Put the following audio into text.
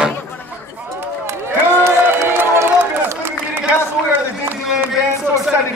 Good afternoon, everyone. Welcome to Sleeping Beauty Castle. We are the Disneyland Band. So excited.